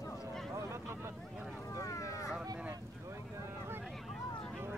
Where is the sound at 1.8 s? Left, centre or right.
Left.